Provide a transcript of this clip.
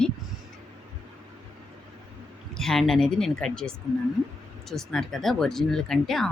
Hand అనేది నేను cut చేసుకున్నాను. చూస్తున్నారు కదా, ఒరిజినల్ కంటే.